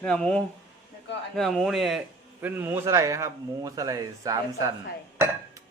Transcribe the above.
เนื้อหมู แล้วก็อัน เนื้อหมูนี่เป็นหมูสไลด์นะครับ หมูสไลด์สามชั้น ไข่